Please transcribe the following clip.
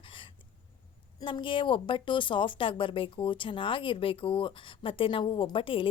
ನಮಗೆ ಒಬ್ಬಟ್ಟು ಸಾಫ್ಟಾಗಿ ಬರಬೇಕು, ಚೆನ್ನಾಗಿರಬೇಕು. ಮತ್ತು ನಾವು ಒಬ್ಬಟ್ಟು.